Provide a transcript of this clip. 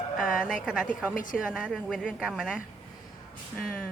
ในขณะที่เขาไม่เชื่อนะ เรื่องเวรเรื่องกรรมอะนะ